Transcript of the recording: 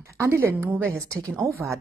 Andile Ncube has taken over.